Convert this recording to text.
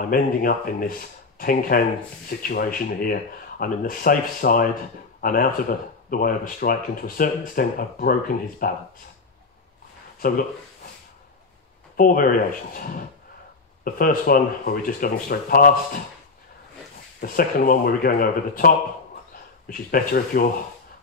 I'm ending up in this tenkan situation here. I'm in the safe side. I'm out of the way of a strike, and to a certain extent, I've broken his balance. So we've got four variations. The first one, where we're just going straight past. The second one, where we're going over the top, which is better if you're